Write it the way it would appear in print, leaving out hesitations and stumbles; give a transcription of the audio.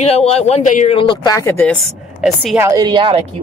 You know what? One day you're going to look back at this and see how idiotic you